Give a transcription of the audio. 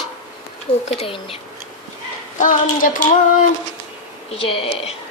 이렇게 되어 있네요. 다음 제품은 이제.